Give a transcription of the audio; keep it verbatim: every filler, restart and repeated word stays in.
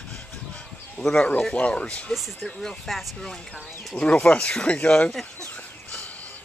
Well, they're not real flowers. This is the real fast-growing kind. The real fast-growing kind?